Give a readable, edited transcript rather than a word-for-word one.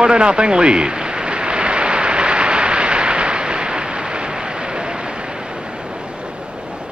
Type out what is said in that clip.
4-0 lead.